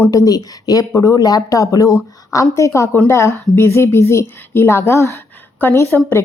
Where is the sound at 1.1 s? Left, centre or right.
Left.